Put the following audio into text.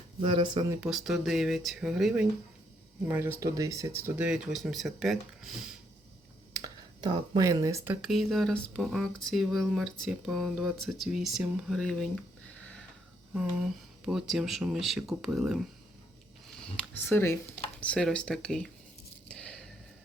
Зараз вони по 109 гривень, майже 110, 109,85. Так, майонез такий зараз по акції в Велмарті по 28 гривень. Потім, що ми ще купили? Сири. Сир ось такий.